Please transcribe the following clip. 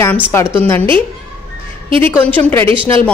Grams పడుతుందండి. ఇది కొంచెం ట్రెడిషనల్.